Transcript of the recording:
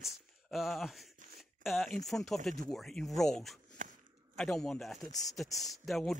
In front of the door, in road. I don't want that. That would.